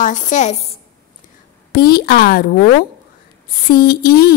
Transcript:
Process. P R O C E.